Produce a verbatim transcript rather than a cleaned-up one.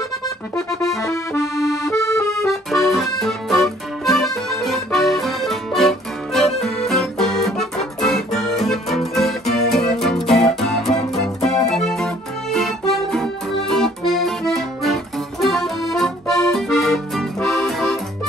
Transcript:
(no speech)